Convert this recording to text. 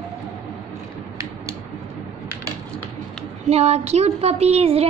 Now our cute puppy is ready.